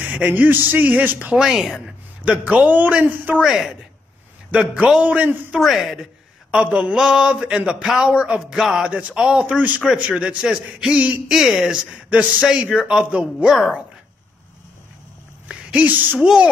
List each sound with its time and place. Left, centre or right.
0.0 s a man's voice: right
1.4 s speech: centre
2.2 s a man's voice: centre
3.3 s speech: centre
4.5 s a man's voice: centre
5.6 s speech: centre
6.5 s a man's voice: centre
11.2 s speech: centre
13.5 s speech: centre
15.4 s a sound: centre
16.2 s speech: centre